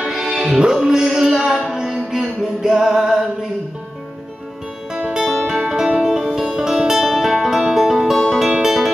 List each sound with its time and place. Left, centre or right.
0.1 s music: centre
4.9 s music: centre
5.2 s music: centre
5.6 s music: centre